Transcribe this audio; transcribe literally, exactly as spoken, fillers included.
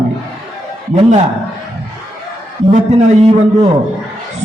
ಎಲ್ಲ ಇವತ್ತಿನ ಈ ಒಂದು.